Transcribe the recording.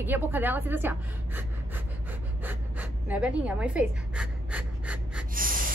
Peguei a boca dela e fiz assim, ó. Né, Belinha? A mãe fez.